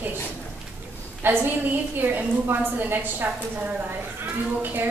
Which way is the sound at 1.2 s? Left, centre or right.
Right.